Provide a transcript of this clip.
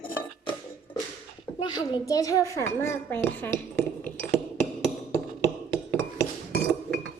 นะคะเดี๋ยวจะเทฝาหม้อไปนะคะ